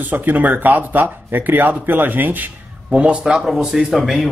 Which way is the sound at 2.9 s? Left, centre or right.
Right.